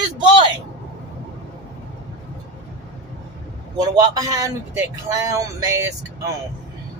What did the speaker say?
This boy wanna walk behind me with that clown mask on.